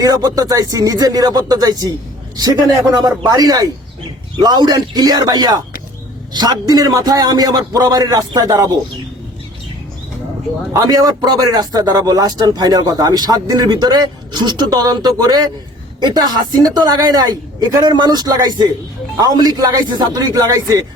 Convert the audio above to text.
নিরাপত্তা চাইছি, নিজের নিরাপত্তা চাইছি, সেখানে এখন আমার বাড়ি নাই। Loud and clear ভাইয়া, 7 দিনের মাথায় আমি আমার পোড়াবাড়ির রাস্তায় দাঁড়াবো। আমি আমার পোড়াবাড়ির রাস্তায় দাঁড়াবো। Last and final কথা, আমি 7 দিনের ভিতরে সুষ্ঠু তদন্ত করে, এটা হাসিনা তো লাগাই নাই, এখানের মানুষ লাগাইছে, আওয়ামী লীগ লাগাইছে, ছাত্রলীগ লাগাইছে।